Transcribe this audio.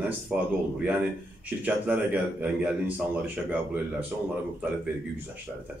İstifadə olunur. Yəni şirkətlər əgər əngəlli insanları işə qəbul edirlərsə, onlara müxtəlif vergi güzəştləri tətbiq.